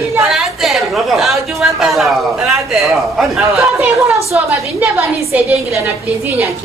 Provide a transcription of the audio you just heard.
Konate. Awa, juma tala. Konate. Awa. Awa. Konate, i wala soma bi, nde ba ni se dengila na plaisir ɲanki.